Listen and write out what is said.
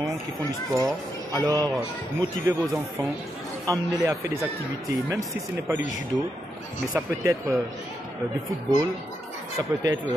Qui font du sport. Alors, motivez vos enfants, emmenez-les à faire des activités, même si ce n'est pas du judo, mais ça peut être du football, ça peut être